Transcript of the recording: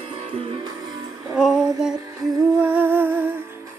You for all that you are.